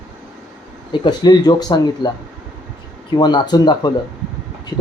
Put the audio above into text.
एक अश्लील जोक सांगितला किंवा नाचून दाखवलं की.